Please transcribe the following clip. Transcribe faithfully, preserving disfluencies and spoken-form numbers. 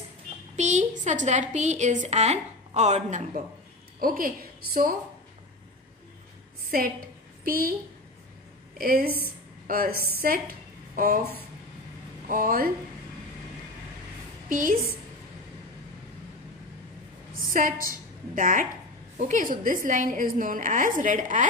P such that P is an odd number. Okay, so set P is a set of all P's such that, okay, so this line is known as read as.